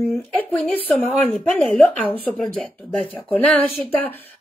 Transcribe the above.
E quindi insomma ogni pannello ha un suo progetto, dal fiocco nascita.